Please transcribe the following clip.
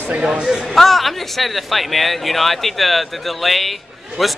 Thing going? I'm just excited to fight, man. You know, I think the delay was